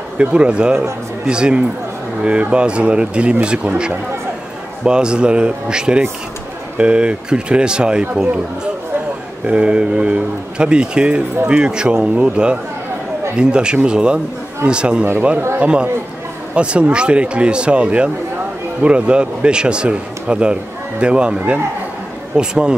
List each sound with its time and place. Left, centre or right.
0.2 s speech: centre
9.5 s speech: centre